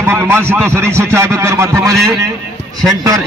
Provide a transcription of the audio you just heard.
ମୀମାଂସିତ ସରିଛି ଟାଇବ୍ରେକର ମାଧ୍ୟମରେ ସେଣ୍ଟର।